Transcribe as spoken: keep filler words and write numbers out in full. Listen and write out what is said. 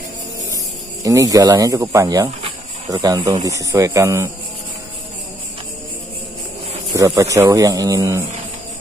Ini jalannya cukup panjang, tergantung disesuaikan berapa jauh yang ingin.